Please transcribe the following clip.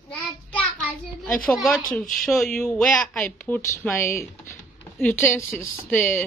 I forgot to show you where I put my utensils, the